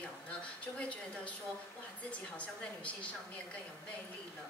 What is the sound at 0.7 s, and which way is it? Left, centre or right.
Speech, centre.